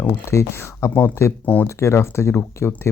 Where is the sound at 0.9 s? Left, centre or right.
Left.